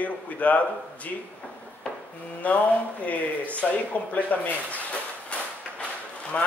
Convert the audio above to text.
O cuidado de não sair completamente.